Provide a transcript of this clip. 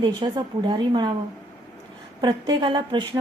देशाचा पुढारी म्हणावं? प्रत्येकाला प्रश्न.